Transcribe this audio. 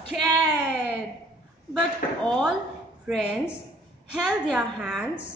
Scared. But all friends held their hands.